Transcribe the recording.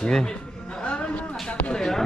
Nggih.